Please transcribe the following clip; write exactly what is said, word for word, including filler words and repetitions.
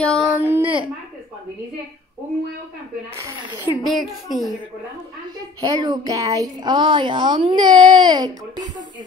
Am Nick. Martes, cuando inicie un nuevo campeonato nacional. Dixie. Recordamos antes. Hello guys, I am Nick. Deportistas en